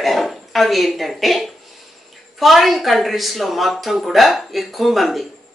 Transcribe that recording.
అవి ఏంటంటే, ఫారిన్ కంట్రీస్లో మొత్తం కూడా ఎక్కువ మంది.